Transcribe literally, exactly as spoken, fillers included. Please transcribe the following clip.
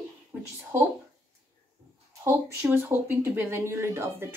Which is Hope. Hope, she was hoping to be the new leader of the